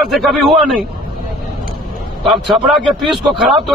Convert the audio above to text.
से कभी हुआ नहीं। तो आप छपरा के पीस को खराब तो।